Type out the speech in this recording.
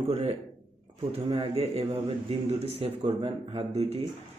করে প্রথমে আগে এভাবে ডিম দুটি সেভ করবেন, হাত দুইটি।